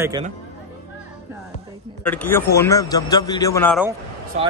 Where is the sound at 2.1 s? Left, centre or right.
Centre.